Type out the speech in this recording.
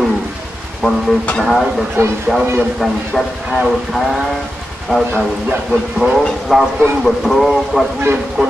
បុណ្យនេះហើយដែលកូនចៅមានតាំងចិត្តហៅថា ហៅថាវិយវត្ថុ ដល់គុណវត្ថុគាត់មានគុណ។